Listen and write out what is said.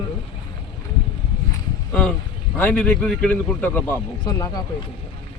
ఆయన రెగ్యులర్ ఇక్కడ ఎందుకు ఉంటారా బాబు? సార్, నాకు అయిపోయింది సార్.